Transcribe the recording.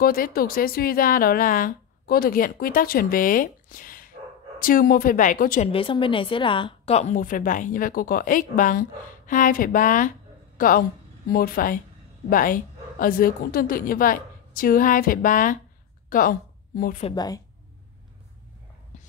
Cô tiếp tục sẽ suy ra đó là cô thực hiện quy tắc chuyển vế. Trừ 1,7 cô chuyển vế sang bên này sẽ là cộng 1,7. Như vậy cô có x bằng 2,3 cộng 1,7. Ở dưới cũng tương tự như vậy, trừ 2,3 cộng 1,7.